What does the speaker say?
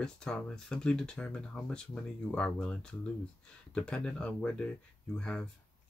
Risk tolerance simply determine how much money you are willing to lose, depending on whether you have